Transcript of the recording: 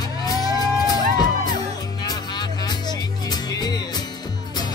Oh, now hot, hot chicken, yeah.